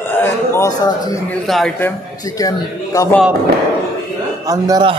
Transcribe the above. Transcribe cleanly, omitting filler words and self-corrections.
बहुत सारा चीज़ मिलता है आइटम, चिकन कबाब, अंगारा।